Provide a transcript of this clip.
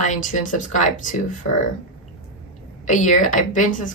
To and subscribed to for a year. I've been